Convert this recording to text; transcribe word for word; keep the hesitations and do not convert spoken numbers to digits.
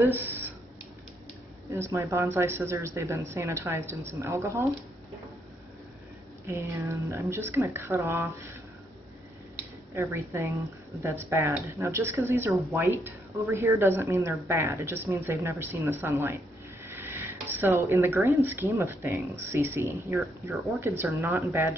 This is my bonsai scissors. They've been sanitized in some alcohol. And I'm just gonna cut off everything that's bad. Now, just 'cause these are white over here doesn't mean they're bad. It just means they've never seen the sunlight. So in the grand scheme of things, Cece, your, your orchids are not in bad